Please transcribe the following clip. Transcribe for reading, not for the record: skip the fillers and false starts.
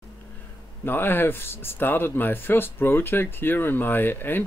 Now I have started my first project here in my